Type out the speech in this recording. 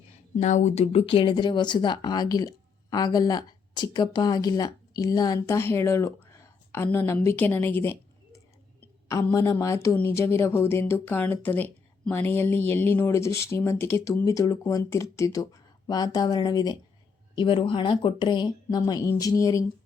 ನಾವು ದುಡ್ಡು ಕೇಳಿದರೆ ವಸುಧಾ ಆಗಲ್ಲ ಚಿಕ್ಕಪ್ಪ ಆಗಿಲ್ಲ ಇಲ್ಲ ಅಂತ ಹೇಳೋಳು ಅನ್ನೋ ನಂಬಿಕೆ ನನಗಿದೆ. ಅಮ್ಮನ ಮಾತು ನಿಜವಿರಬಹುದೆಂದು ಕಾಣುತ್ತದೆ. ಮನೆಯಲ್ಲಿ ಎಲ್ಲಿ ನೋಡಿದರೂ ಶ್ರೀಮಂತಿಕೆ ತುಂಬಿ ತುಳುಕುವಂತಿರುತ್ತಿತ್ತು ವಾತಾವರಣವಿದೆ. ಇವರು ಹಣ ಕೊಟ್ಟರೆ ನಮ್ಮ ಇಂಜಿನಿಯರಿಂಗ್.